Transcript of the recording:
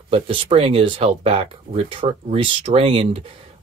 But the spring is held back, restrained.